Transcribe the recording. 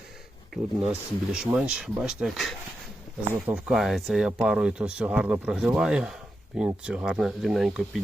Тут у нас більш-менш, бачите, як затовкається. Я парою то все гарно прогріваю. Він все гарно рівненько.